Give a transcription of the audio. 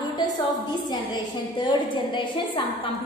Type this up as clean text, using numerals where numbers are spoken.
Computers of this generation, third generation, some.